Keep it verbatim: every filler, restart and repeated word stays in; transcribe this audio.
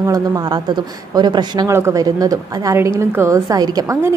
മാറാത്തതും ഓരോ പ്രശ്നങ്ങളൊക്കെ വരുന്നതും അത് ആരുടെയെങ്കിലും കേഴ്സായിരിക്കാം അങ്ങനെ.